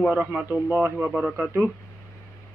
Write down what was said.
Warahmatullahi wabarakatuh.